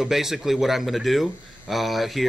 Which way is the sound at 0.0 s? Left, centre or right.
Centre.